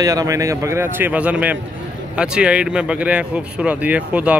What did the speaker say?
11 महीने के बकरे, अच्छे वज़न में, अच्छी हाइट में बकरे हैं, खूबसूरत। ये खुद आप।